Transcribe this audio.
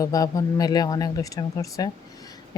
বাবন মিলে অনেক দুষ্টামি করছে।